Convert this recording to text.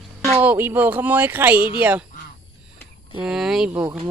โมอีโบขโมยไข่อีเดียว อีโบขโม